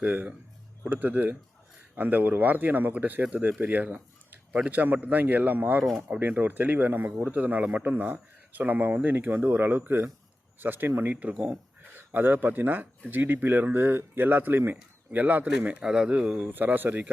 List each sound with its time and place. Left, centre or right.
0.0 s speech: right
11.2 s speech: right
15.8 s speech: centre
16.6 s speech: right